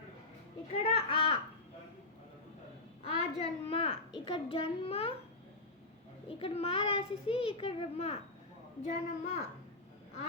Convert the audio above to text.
ఇక్కడ ఆ జన్మ, ఇక్కడ జన్మ, ఇక్కడ మా రాసేసి ఇక్కడ మా జనమ.